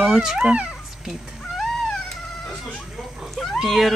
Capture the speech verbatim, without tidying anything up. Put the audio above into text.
Елочка спит. Первый.